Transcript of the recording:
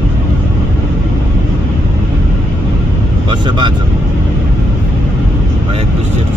Proszę bardzo. Bo jakbyście